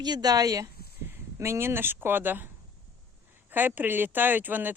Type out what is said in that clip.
Їдає. Мені не шкода. Хай прилітають вони.